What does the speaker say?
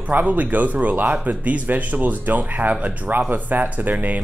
Probably go through a lot, but these vegetables don't have a drop of fat to their name.